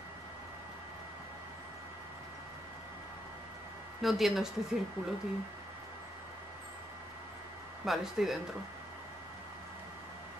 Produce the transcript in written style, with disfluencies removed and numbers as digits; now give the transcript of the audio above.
No entiendo este círculo, tío. Vale, estoy dentro.